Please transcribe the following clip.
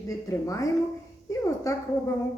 Тримаємо і отак робимо.